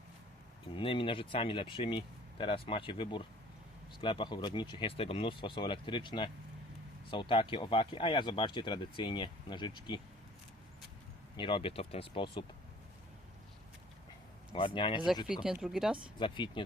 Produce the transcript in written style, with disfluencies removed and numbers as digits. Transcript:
Innymi nożycami, lepszymi. Teraz macie wybór w sklepach ogrodniczych, jest tego mnóstwo, są elektryczne, są takie, owakie, a ja zobaczcie tradycyjnie nożyczki. Nie robię to w ten sposób. Ładnie, Ania, Zakwitnie drugi raz? Zakwitnie.